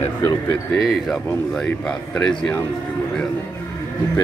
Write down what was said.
Pelo PT, e já vamos aí para 13 anos de governo do